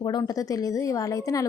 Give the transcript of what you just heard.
కూడా ఉంటుందో తెలియదు. ఇవాళ అయితే.